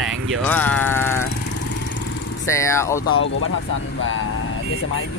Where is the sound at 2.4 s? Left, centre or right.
Centre.